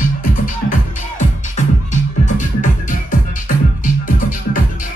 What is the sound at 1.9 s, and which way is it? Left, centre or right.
Music, left.